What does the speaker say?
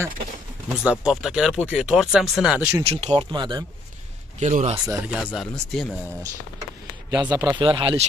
Muzlab qolibdi akalar, po'kaga tortsam sinadi, shuning uchun tortmadim. Kelaverasizlar, gazlarimiz temir. Gaz заправка lar hali.